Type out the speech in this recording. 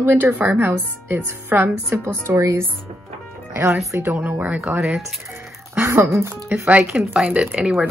Winter Farmhouse is from Simple Stories. I honestly don't know where I got it. If I can find it anywhere.